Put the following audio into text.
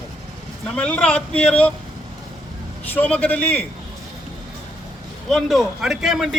ನಮ್ಮೆಲ್ಲರ ಆತ್ಮೀಯರು, ಶಿವಮೊಗ್ಗದಲ್ಲಿ ಒಂದು ಅಡಿಕೆ ಮಂಡಿ.